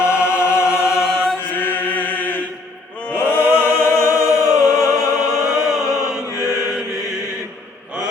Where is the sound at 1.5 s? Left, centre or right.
Left.